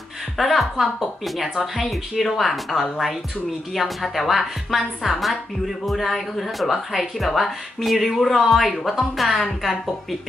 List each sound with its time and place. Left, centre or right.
0.4 s a woman's voice: centre